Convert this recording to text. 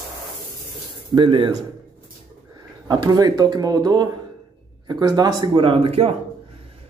Beleza. Aproveitou que moldou. Qualquer coisa dá uma segurada aqui, ó.